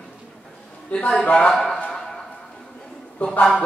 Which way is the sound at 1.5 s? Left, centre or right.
Centre.